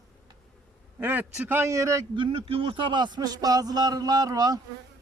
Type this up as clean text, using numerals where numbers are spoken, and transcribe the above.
Evet, çıkan yere günlük yumurta basmış bazıları larva.